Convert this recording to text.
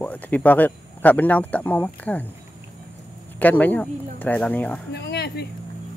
Tepi parit kat benang tu tak mau makan. Ikan banyak. Try lah ni ah. Nak mengai.